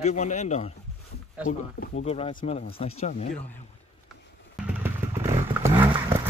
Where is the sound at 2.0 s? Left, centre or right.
Left.